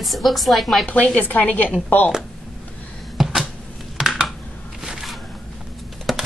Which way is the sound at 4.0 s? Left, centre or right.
Centre.